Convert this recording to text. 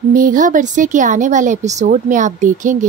मेघा बरसे के आने वाले एपिसोड में आप देखेंगे।